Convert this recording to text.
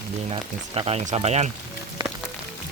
Hindi natin sila kayang sabayan.